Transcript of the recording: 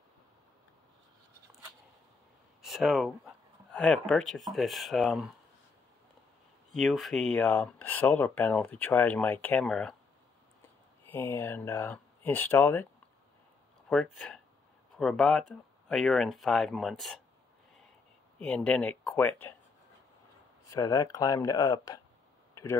So I have purchased this Eufy solar panel to charge my camera and installed it. Worked for about a year and 5 months, and then it quit. So I climbed up to the